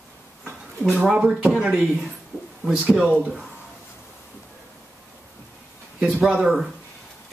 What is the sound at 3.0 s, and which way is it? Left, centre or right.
Speech, centre.